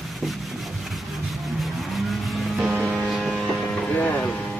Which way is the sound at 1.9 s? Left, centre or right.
Centre.